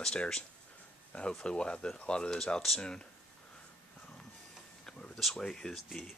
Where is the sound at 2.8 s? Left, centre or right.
Centre.